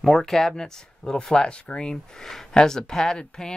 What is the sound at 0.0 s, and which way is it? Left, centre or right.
Speech, centre.